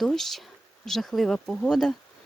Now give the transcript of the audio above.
дощ, жахлива погода.